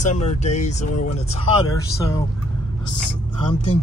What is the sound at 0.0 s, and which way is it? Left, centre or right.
Speech, left.